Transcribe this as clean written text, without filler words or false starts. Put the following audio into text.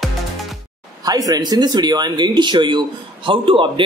Hi friends, in this video I am going to show you how to update